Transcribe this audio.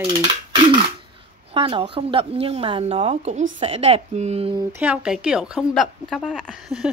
Hoa nó không đậm nhưng mà nó cũng sẽ đẹp theo cái kiểu không đậm các bác ạ.